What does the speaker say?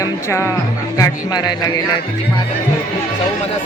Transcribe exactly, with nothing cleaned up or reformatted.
आमच्या गाठ मारायला गेल्यात.